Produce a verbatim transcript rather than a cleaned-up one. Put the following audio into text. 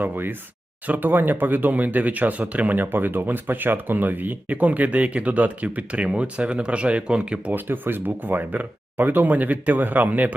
Завис. Сортування повідомлень йде від часу отримання повідомлень, спочатку нові. Іконки деяких додатків підтримуються, відображає іконки пошти, Facebook, Viber. Повідомлення від Telegram не.